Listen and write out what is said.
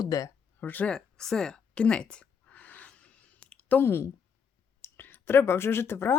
Вже все, кінець. Тому треба вже жити в